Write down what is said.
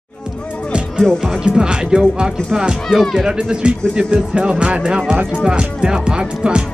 Yo, occupy, yo, occupy, yo, get out in the street with your fists held high. Now occupy, now occupy.